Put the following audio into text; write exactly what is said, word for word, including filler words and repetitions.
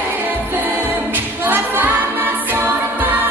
F M. Well, I find my soul.